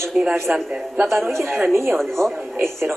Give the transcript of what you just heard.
می‌ورزم و برای همه آن‌ها احترام.